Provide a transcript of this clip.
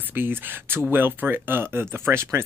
Recipes to Welfare, the Fresh Prince.